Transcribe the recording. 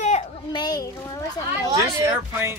It made? Where was it made? This airplane.